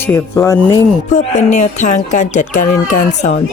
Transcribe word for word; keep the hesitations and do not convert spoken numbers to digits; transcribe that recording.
Learning เพื่อเป็นแนวทางการจัดการเรียนการสอน